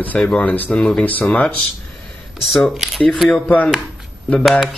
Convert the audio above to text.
The table and it's not moving so much. So if we open the back.